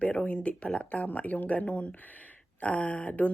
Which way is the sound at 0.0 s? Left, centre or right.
Left.